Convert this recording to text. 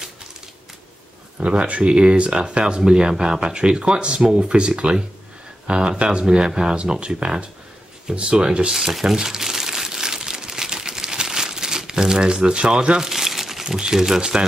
And the battery is a 1000 milliamp hour battery. It's quite small physically. 1000 milliamp hour is not too bad. We'll install it in just a second. Then there's the charger, which is a standard.